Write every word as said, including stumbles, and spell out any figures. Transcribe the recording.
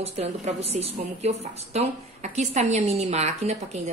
Mostrando pra vocês como que eu faço. Então, aqui está a minha mini máquina, pra quem ainda